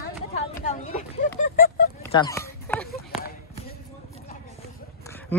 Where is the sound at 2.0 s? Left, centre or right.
Centre.